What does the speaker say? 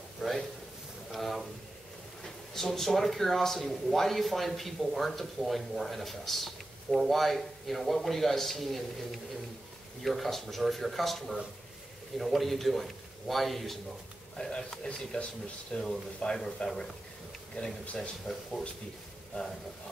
Right? So out of curiosity, why do you find people aren't deploying more NFS? Or why, you know, what are you guys seeing in your customers? Or if you're a customer, you know, what are you doing? Why are you using both? I see customers still in the fiber fabric getting obsessed about port speed.